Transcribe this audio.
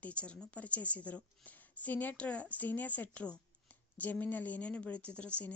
ಟೀಚರನ್ನು ಪರಿಚಯಿಸಿದರು. ಸೀನಿಯರ್ ಸೆಟ್ರು ಜಮೀನಲ್ಲಿ ಏನೇನು ಬೆಳೀತಿದ್ರು. ಸೀನಿಯರ್.